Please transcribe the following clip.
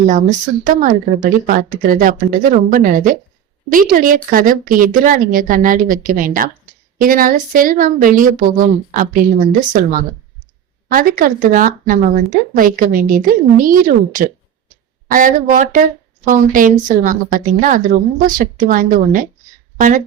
இல்லாம சுத்தமா இருக்கிறபடி பார்த்துக்கிறது அப்படின்றது ரொம்ப நல்லது. வீட்டுடைய கதவுக்கு எதிராக நீங்க கண்ணாடி வைக்க வேண்டாம். இதனால செல்வம் வெளியே போகும் அப்படின்னு வந்து சொல்லுவாங்க. அதுக்கு அடுத்ததான் நம்ம வந்து வைக்க வேண்டியது நீரூற்று, அதாவது வாட்டர் ஃபவுண்டைன் சொல்லுவாங்க பாத்தீங்களா, அது ரொம்ப சக்தி வாய்ந்த ஒண்ணு. பண